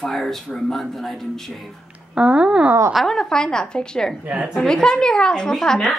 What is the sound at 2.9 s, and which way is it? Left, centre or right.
Speech, centre.